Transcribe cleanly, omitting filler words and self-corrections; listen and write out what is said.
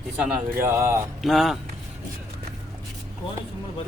తీసానా video? ఆ.